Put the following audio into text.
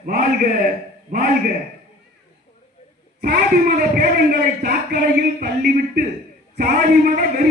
வாழ்க வாழ்க. சாதி மத பேதங்களை சாக்கடையில் தள்ளிவிட்டு சாதி மத வெறி.